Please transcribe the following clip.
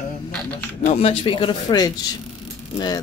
Not much. Not much, but you've got a fridge. Yeah.